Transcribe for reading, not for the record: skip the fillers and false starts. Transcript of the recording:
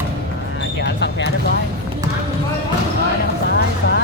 เกียร์อันสั่งแผลเรียบร้อย ซ้ายนะครับซ้ายซ้าย